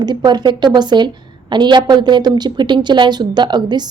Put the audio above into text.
अगदी परफेक्ट बसेल आणि या पद्धतीने तुमची फिटिंगची लाईनसुद्धा अगदी.